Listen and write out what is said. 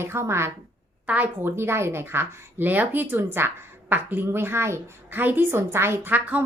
เข้ามา ใต้โพสต์นี้ได้เลยนะคะ แล้วพี่จุนจะปักลิงก์ไว้ให้ ใครที่สนใจทักเข้า